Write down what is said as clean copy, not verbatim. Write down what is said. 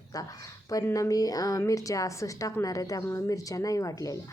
पण मी मिरच्या असंच टाकणार आहे, त्यामुळे मिरच्या नाही वाटलेल्या.